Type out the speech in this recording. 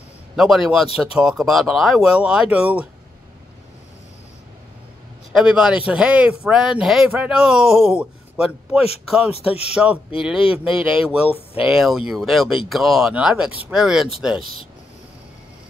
Nobody wants to talk about it, but I will. I do. Everybody says, hey, friend, hey, friend. Oh, when push comes to shove, believe me, they will fail you. They'll be gone. And I've experienced this.